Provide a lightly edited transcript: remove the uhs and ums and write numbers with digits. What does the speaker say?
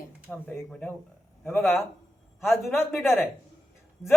थांबता एक मिनिट. हे बघा, हा जुनाच मीटर आहे.